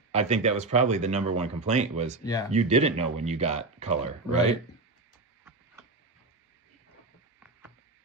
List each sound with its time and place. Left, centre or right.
0.1 s speech: centre